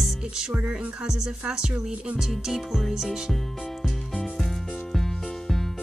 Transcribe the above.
It's shorter and causes a faster lead into depolarization.